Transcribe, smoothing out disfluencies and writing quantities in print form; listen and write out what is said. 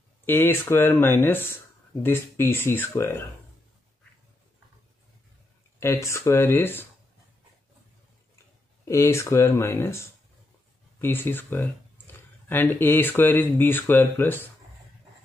A square minus this PC square. H square is A square minus PC square, and A square is B square plus.